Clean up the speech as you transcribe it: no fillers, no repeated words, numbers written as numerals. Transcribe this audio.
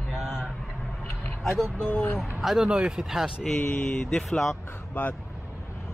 Yeah. I don't know if it has a diff lock, but